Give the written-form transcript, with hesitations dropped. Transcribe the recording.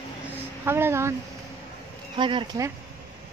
அவ்வளோதான். அழகாக இருக்குல்ல?